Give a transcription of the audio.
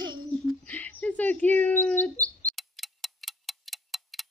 It's so cute.